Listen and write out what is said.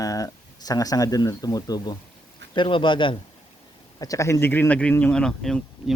sanga-sanga doon na tumutubo. Pero mabagal. At saka hindi green na green yung ano, yung